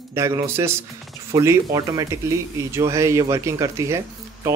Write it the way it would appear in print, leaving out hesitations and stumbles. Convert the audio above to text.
Diagnosis fully automatically जो है ये वर्किंग करती है।